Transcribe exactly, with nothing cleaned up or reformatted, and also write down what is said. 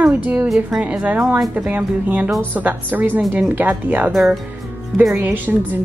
I would do different is I don't like the bamboo handle, so that's the reason I didn't get the other variations in.